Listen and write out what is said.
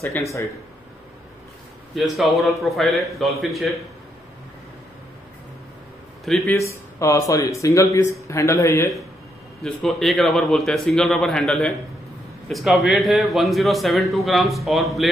Second side. ये इसका overall profile है, dolphin shape, single piece handle है ये, जिसको एक रबर बोलते हैं, single rubber handle है। इसका वेट है 1072 ग्राम्स और ब्लेड।